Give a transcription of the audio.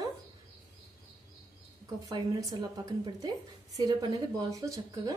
ఒక 5 మినిట్స్ అలా పక్కన పెడితే సిరప్ అనేది బాల్స్లో చక్కగా.